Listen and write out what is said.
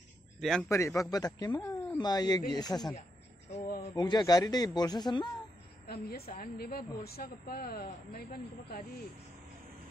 Re·anggipa re·bagipa dakema, ma ia ge·sasan? Ong·ja, garide bolsasan ma? Ia sa·an, deba bolsagipa, maiba inggipa gari.